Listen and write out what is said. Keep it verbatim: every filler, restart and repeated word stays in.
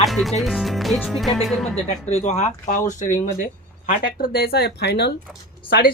अठ्ठेचाळीस H P कॅटेगरीमध्ये tractor येतो हा पॉवर स्टेअरिंग मध्ये. हा ट्रॅक्टर द्यायचा आहे फायनल साडे.